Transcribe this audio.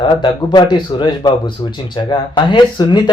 దగ్గుబాటి సురేష్ బాబు సూచించగా, మహేష్ సున్నిత.